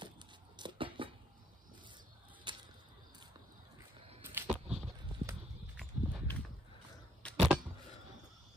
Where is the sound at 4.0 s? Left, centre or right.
Right.